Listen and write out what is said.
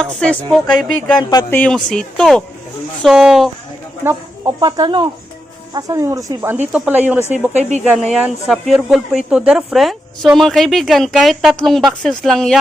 Boxes po, kaibigan, pati yung sito. So, upat ano? Asan yung resibo? Andito pala yung resibo, kaibigan. Ayan, sa Puregold po ito, dear friend. So mga kaibigan, kahit tatlong boxes lang yan.